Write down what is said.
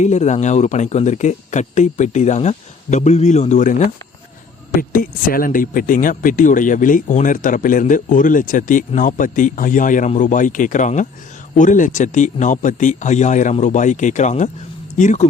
Trailer தாங்க ஒரு பனைக்கு வந்திருக்கு. கட்டை பெட்டி தாங்க. டபுள் வீல் வந்து வருங்க. பெட்டி சேலண்டை பெட்டிங்க. பெட்டியுடைய விலை ஓனர் தரப்பிலிருந்து 1,45,000 ரூபாய் கேட்குறாங்க. 1,45,000 ரூபாய் கேட்குறாங்க. இருக்கும்.